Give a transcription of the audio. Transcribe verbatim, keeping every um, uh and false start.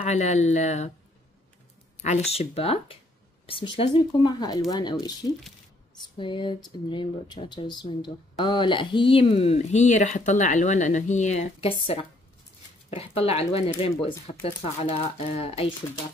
على على الشباك، بس مش لازم يكون معها ألوان أو إشي. Displayed in rainbow shattered window. آه لا، هي م... هي راح تطلع ألوان لأنه هي مكسرة، راح تطلع ألوان ال rainbow إذا حطيتها على آه اي شباك.